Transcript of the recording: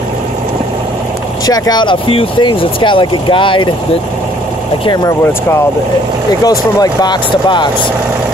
Check out a few things. It's got like a guide that I can't remember what it's called. It goes from like box to box.